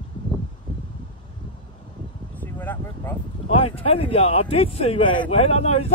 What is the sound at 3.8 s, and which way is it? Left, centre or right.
A man's voice, left.